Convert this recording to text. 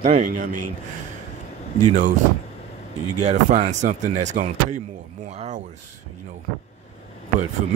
Thing. I mean, you got to find something that's going to pay more, more hours. But for